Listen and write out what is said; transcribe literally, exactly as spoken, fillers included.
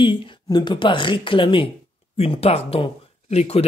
Ne peut pas réclamer une part dans les Kodashim.